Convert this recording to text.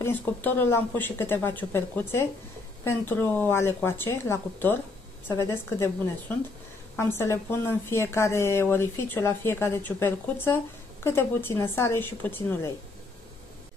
Prins cuptorul, am pus și câteva ciupercuțe pentru a le coace la cuptor, să vedeți cât de bune sunt. Am să le pun în fiecare orificiu, la fiecare ciupercuță, câte puțină sare și puțin ulei.